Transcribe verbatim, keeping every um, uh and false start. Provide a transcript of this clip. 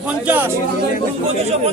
পঞ্চাশ।